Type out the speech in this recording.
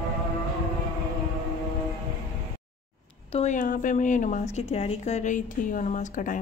तो यहाँ पे मैं नमाज़ की तैयारी कर रही थी और नमाज़ का टाइम।